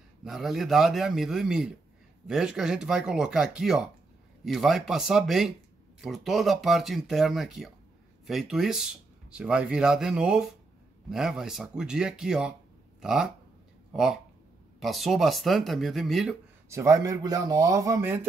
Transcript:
Na realidade é amido de milho. Veja que a gente vai colocar aqui, ó, e vai passar bem por toda a parte interna aqui, ó. Feito isso, você vai virar de novo, né? Vai sacudir aqui, ó, tá? Ó, passou bastante amido de milho, você vai mergulhar novamente.